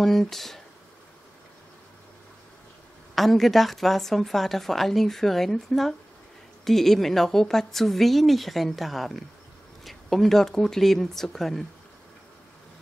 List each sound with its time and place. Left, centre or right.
0.0 s speech: centre
3.2 s speech: centre